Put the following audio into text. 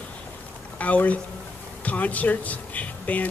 Our concerts, band.